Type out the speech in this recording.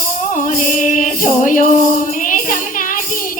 રે. જોયો મેં જમનાજીને.